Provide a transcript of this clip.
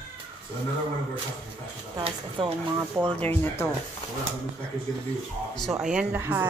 So another one of our trusted professionals. Tapos ito, ang mga folder na to. What a home inspector is going to do is offer So, ayan lahat.